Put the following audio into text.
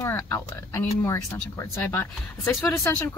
More outlet. I need more extension cords. So I bought a 6-foot extension cord.